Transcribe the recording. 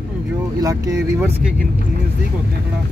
जो इलाके रिवर्स के नज़दीक होते हैं थोड़ा।